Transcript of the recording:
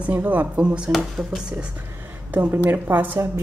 Envelope. Vou mostrando aqui pra vocês. Então, o primeiro passo é abrir.